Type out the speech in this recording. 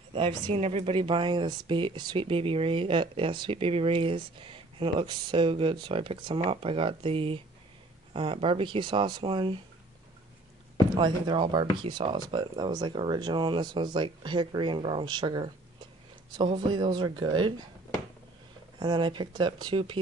I've seen everybody buying this Sweet Baby Ray's, and it looks so good, so I picked some up. I got the barbecue sauce one. Well, I think they're all barbecue sauce, but that was like original, and this one's like hickory and brown sugar. So hopefully those are good. And then I picked up two pieces.